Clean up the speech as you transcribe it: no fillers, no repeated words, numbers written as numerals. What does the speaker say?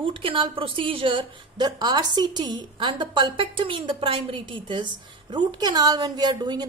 Root canal procedure, the RCT and the pulpectomy in the primary teeth is root canal when we are doing in